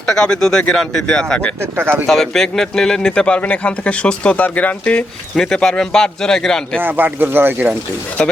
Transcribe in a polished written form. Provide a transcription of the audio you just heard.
গাভী দুধের গ্যারান্টি দেওয়া থাকে। প্রত্যেকটা গাভী। তবে প্রেগনেন্ট নিলে নিতে পারবেন এখান থেকে সুস্থতার গ্যারান্টি নিতে পারবেন, বাট জোড়ায় গ্যারান্টি। হ্যাঁ, বাট জোড়ায় গ্যারান্টি। তবে।